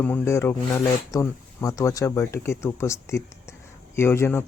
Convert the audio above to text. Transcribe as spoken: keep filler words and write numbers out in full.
मुंडे रुग्णालयातून महत्त्वाच्या बैठकीत उपस्थित. योजना.